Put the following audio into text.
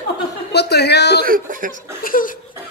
What the hell?